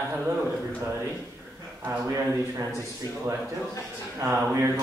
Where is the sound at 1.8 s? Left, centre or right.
Right.